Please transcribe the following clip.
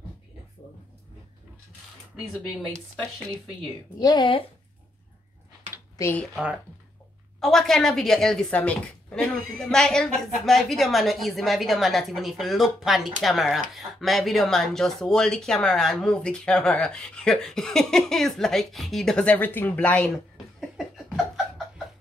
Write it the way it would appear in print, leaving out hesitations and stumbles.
Beautiful. These are being made specially for you. Yeah. They are. Oh, what kind of video Elvis I make? I don't know. My Elvis, my video man not easy. My video man not even if you look on the camera. My video man just hold the camera and move the camera. It's like he does everything blind.